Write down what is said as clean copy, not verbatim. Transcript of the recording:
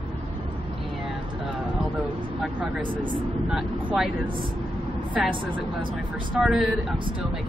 And although my progress is not quite as fast as it was when I first started, I'm still making